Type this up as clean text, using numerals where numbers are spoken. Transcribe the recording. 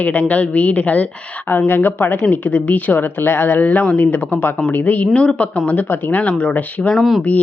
இடங்கள், வீடுகள், அங்கங்கே படகு நிற்குது பீச் ஓரத்தில், அதெல்லாம் வந்து இந்த பக்கம் பார்க்க முடியுது. இன்னொரு பக்கம் வந்து பார்த்திங்கன்னா நம்மளோட சிவனும்.